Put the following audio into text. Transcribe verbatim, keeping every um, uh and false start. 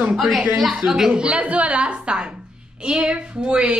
Some quick games Okay, la- okay, to do. But let's do it last time. If we